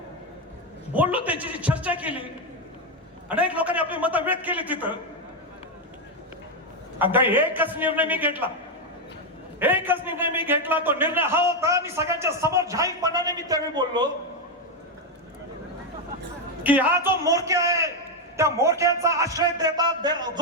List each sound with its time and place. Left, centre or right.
0.9 s a man's voice: centre
3.2 s a man's voice: centre
7.0 s a man's voice: centre
9.6 s a man's voice: centre
16.6 s a man's voice: centre